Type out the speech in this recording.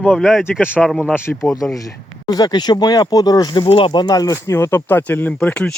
Добавляє тільки шарму нашій подорожі. Друзяки, щоб моя подорож не була банально сніготоптательним приключенням.